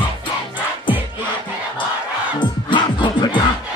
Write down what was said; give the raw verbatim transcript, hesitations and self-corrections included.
Couple.